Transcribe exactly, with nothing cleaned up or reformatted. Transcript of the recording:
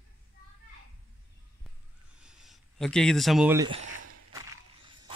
Okey, kita sambung balik.